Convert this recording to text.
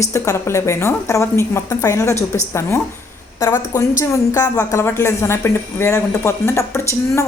కలపలేకపోయాను. తర్వాత మీకు మొత్తం ఫైనల్గా చూపిస్తాను. తర్వాత కొంచెం ఇంకా కలవట్లేదు, శనగపిండి వేరే ఉండిపోతుందంటే అప్పుడు చిన్న.